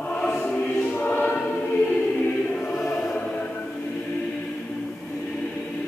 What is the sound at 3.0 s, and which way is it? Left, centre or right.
Music, centre.